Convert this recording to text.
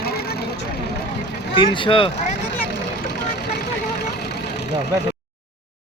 300।